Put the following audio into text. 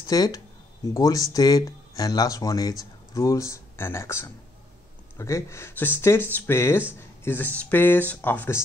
State, goal state, and last one is rules and action. Okay, so state space is the space of the